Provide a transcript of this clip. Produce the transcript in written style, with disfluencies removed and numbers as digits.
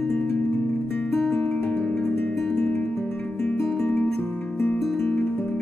(no speech)